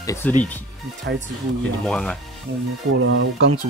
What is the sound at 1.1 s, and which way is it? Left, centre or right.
Speech, right.